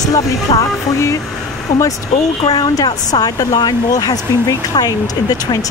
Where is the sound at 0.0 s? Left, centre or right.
Left.